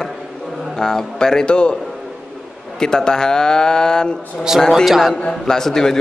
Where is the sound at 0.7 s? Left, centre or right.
Centre.